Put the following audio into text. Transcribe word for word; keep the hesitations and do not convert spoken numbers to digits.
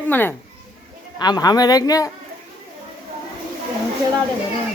મને આમ સામે રાખીને.